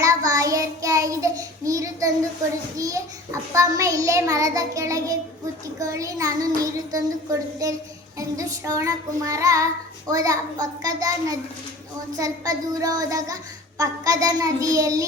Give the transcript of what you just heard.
ಬಾಯಾರಿಕೆ ಆಗಿದೆ, ನೀರು ತಂದು ಕೊಡುತ್ತೀಯೇ? ಅಪ್ಪ ಅಮ್ಮ ಇಲ್ಲೇ ಮರದ ಕೆಳಗೆ ಕೂತಿಕೊಳ್ಳಿ, ನಾನು ನೀರು ತಂದು ಕೊಡುತ್ತೇನೆ ಎಂದು ಶ್ರವಣಕುಮಾರ ಹೋದ. ಪಕ್ಕದ ನದಿ, ಒಂದು ಸ್ವಲ್ಪ ದೂರ ಹೋದಾಗ ಪಕ್ಕದ ನದಿಯಲ್ಲಿ.